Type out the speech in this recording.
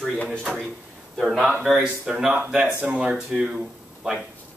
Industry. They're not that similar to like